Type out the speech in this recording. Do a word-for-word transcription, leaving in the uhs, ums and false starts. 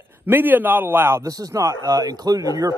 Media not allowed. This is not uh, included in your